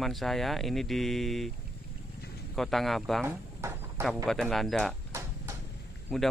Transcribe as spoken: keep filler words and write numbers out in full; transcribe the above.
Saya ini di Kota Ngabang, Kabupaten Landak. Mudah.